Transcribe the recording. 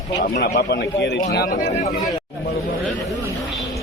હમણાં બાપાને કેરી જ મોકલવાની છે.